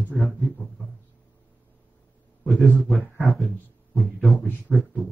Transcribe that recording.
300 people in class. But this is what happens when you don't restrict the